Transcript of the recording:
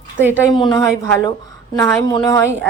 তো এটাই মনে হয় ভালো, না হয় মনে হয়।